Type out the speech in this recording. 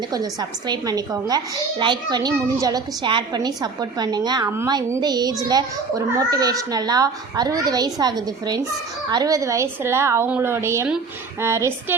கொஞ்சம் சப்ஸ்கிரைப் பண்ணிக்கோங்க. லைக் பண்ணி முடிஞ்ச அளவுக்கு ஷேர் பண்ணி சப்போர்ட் பண்ணுங்கள். அம்மா இந்த ஏஜில் ஒரு மோட்டிவேஷ்னலாக 60 வயசு ஆகுது ஃப்ரெண்ட்ஸ். 60 வயசில் அவங்களுடைய ரெஸ்ட்.